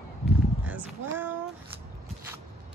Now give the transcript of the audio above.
as well.